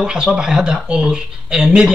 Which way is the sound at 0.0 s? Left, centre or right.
Centre.